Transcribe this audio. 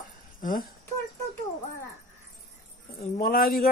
हं? मला आधी.